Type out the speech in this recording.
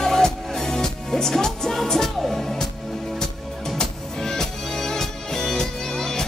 It's called Downtown.